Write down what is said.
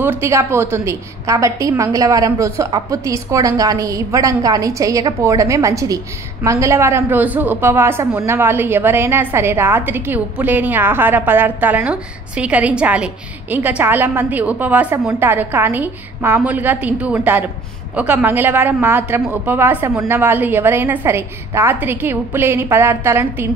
పూర్తిగా పోతుంది. కాబట్టి మంగళవారం రోజు అప్పు తీసుకోవడం కానీ ఇవ్వడం కానీ చేయకపోవడమే మంచిది. మంగళవారం రోజు ఉపవాసం ఉన్నవాళ్ళు ఎవరైనా సరే రాత్రికి ఉప్పు లేని ఆహార పదార్థాలను స్వీకరించాలి. ఇంకా చాలామంది ఉపవాసం ఉంటారు కానీ మామూలుగా తింటూ ఉంటారు. ఒక మంగళవారం మాత్రం ఉపవాసం ఉన్నవాళ్ళు ఎవరైనా సరే రాత్రికి ఉప్పు లేని పదార్థాలను.